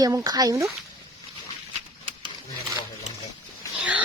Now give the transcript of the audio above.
ຽວມຶງໄຂ່ມັນດູ. แม่นบ่ เห็ดละโงก